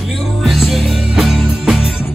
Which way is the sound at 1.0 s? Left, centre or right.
Centre.